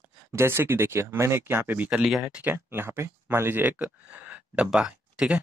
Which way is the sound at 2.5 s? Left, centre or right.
Right.